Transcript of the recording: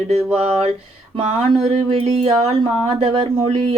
மானுரு விழியாள் மாதவர் மொழி.